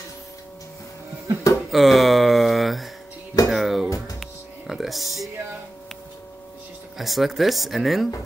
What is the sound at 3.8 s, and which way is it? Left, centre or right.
Music, left.